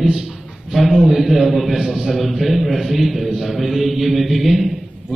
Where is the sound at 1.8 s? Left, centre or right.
Right.